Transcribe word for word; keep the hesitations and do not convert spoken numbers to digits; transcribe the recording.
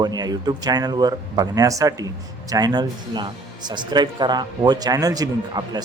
या यूट्यूब चॅनलवर बघण्यासाठी चॅनलला सबस्क्राईब करा व चॅनलची लिंक आपल्या.